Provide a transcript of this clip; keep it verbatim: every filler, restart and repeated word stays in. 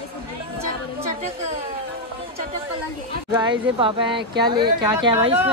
चटक चटक पलंग। गाइस ये पापा हैं, क्या ले क्या क्या है भाई इसमें?